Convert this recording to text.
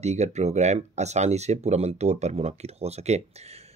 दीगर प्रोग्राम आसानी से पुरअमन तौर पर मुनक्किद हो सके।